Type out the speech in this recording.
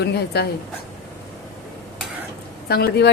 घ्यायचं आहे. चांगलं.